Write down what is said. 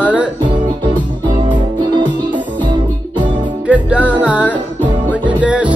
On it. Get down on it when you dance.